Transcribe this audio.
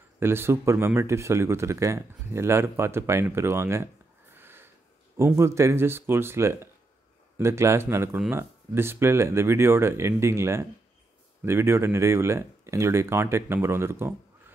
இதில் super memory tips சொல்லி கொடுத்துருக்கேன். எல்லோரும் பார்த்து பயன்பெறுவாங்க. உங்களுக்கு தெரிஞ்ச ஸ்கூல்ஸில் இந்த கிளாஸ் நடக்கணும்னா டிஸ்பிளேல இந்த வீடியோட எண்டிங்கில், இந்த வீடியோட நிறைவில் எங்களுடைய கான்டாக்ட் நம்பர் வந்திருக்கும்.